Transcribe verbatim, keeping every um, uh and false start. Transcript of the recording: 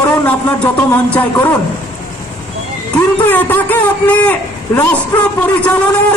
করুন, আপনার যত মন চাই করুন, কিন্তু এটাকে আপনি রাষ্ট্র পরিচালনার।